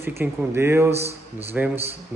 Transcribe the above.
Fiquem com Deus, nos vemos.